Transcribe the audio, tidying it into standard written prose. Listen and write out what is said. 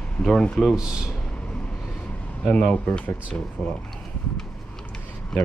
Darn close. And now perfect, so voila. There.